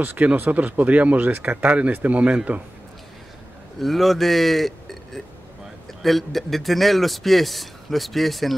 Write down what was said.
Que nosotros podríamos rescatar en este momento. Lo de tener los pies en